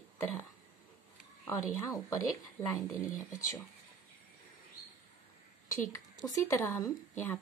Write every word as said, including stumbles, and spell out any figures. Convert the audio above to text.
तरह, और यहाँ ऊपर एक लाइन देनी है बच्चों। ठीक उसी तरह हम यहाँ।